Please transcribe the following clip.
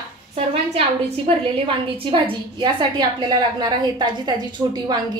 सर्वांच्या आवडीची भरलेली वांग्याची भाजी. यासाठी आपल्याला लागणार आहे ताजी ताजी छोटी वांगी.